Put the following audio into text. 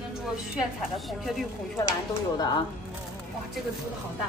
珠炫彩的孔雀绿、孔雀蓝都有的啊。哇，这个珠子好大。